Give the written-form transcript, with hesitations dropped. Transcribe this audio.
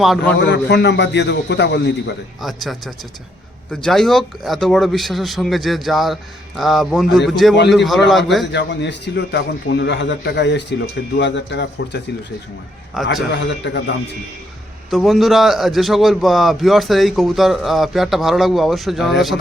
8 ঘন্টা উড়বে। Phone number দিয়ে দেবো, কোথা বল নিতে পারে। আচ্ছা আচ্ছা আচ্ছা আচ্ছা। তো যাই হোক, এত বড় বিশ্বাসের সঙ্গে যে যার বন্ধুর যে বন্ধুর ভালো লাগবে। যখন এসছিল তখন 15,000 টাকা এসছিল, ফের 2,000 টাকা খরচা ছিল সেই সময়। 18,000 টাকা দাম ছিল। তো বন্ধুরা, যে সকল ভিউয়ার্সের এই কবুতর পেয়ারটা ভালো লাগবে অবশ্যই জনাদার সাথে।